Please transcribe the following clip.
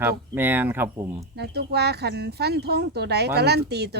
ครับแมนครับผม นาตุกว่าคันฟันธงตัวใดการันตีตัว